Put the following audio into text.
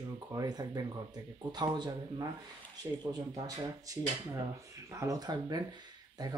ঘরে থাকবেন, ঘর থেকে কোথাও যাবেন না। সেই পর্যন্ত আশা রাখছি আপনারা ভালো থাকবেন। দেখা।